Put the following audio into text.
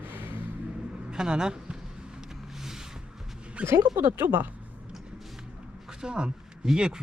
편하나? 생각보다 좁아. 크잖아. 이게.